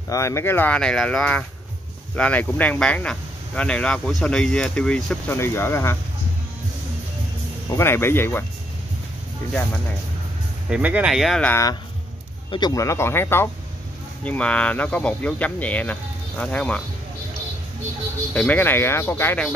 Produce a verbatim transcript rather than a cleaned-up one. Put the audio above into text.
Rồi mấy cái loa này là loa loa này cũng đang bán nè. Loa này loa của Sony ti vi sub Sony gỡ ra ha. Ủa cái này bị gì quá. Kiểm tra mảnh này. Thì mấy cái này á là nói chung là nó còn hát tốt, nhưng mà nó có một dấu chấm nhẹ nè, đó, thấy không ạ? Thì mấy cái này á, có cái đang.